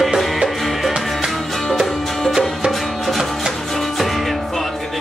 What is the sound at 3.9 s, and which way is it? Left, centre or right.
Music, centre.